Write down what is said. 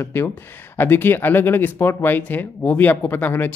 सकते हो। अब देखिए अलग अलग स्पॉट वाइज हैं, वो भी आपको पता होना।